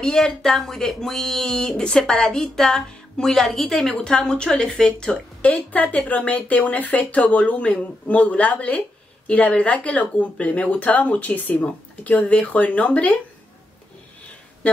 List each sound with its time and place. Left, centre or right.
0.0 s speech: centre
3.9 s speech: centre
5.4 s speech: left